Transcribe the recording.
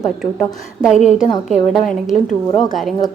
പറ്റും കേട്ടോ. ധൈര്യമായിട്ട് നമുക്ക് എവിടെ വേണമെങ്കിലും ടൂറോ കാര്യങ്ങളൊക്കെ.